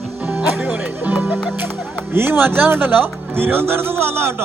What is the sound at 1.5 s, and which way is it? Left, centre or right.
A man's voice, right.